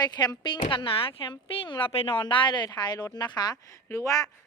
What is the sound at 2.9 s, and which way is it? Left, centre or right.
Speech, left.